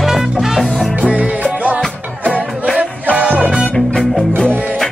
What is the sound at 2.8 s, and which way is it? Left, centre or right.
Music, right.